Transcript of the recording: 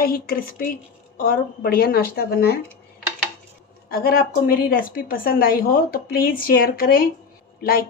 ही crispy और बढ़िया नाश्ता बना है। अगर आपको मेरी रेसिपी पसंद आई हो तो प्लीज़ शेयर करें, लाइक।